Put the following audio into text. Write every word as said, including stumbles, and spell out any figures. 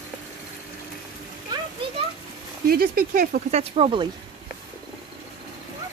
You just be careful because that's wobbly.